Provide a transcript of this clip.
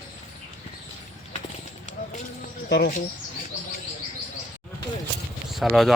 ચાલો.